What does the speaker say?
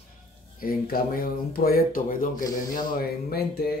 En camino, un proyecto, perdón, que teníamos en mente.